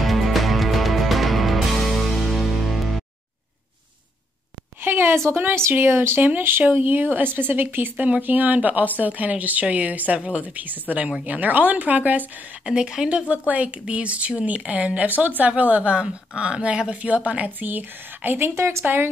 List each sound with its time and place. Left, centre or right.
0.0 s music: centre
4.8 s a sound: right
5.6 s speech: right
12.6 s speech: centre
13.5 s speech: right
18.5 s speech: right